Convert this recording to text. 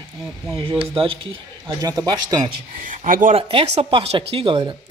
Uma engenhosidade que adianta bastante. Agora, essa parte aqui, galera,